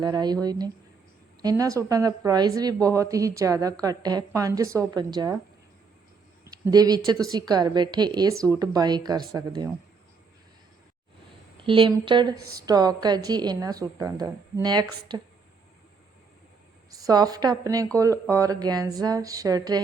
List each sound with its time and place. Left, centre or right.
0.0 s a woman's voice: centre
1.4 s a woman's voice: centre
6.4 s a woman's voice: centre
11.6 s a woman's voice: right
16.9 s a woman's voice: centre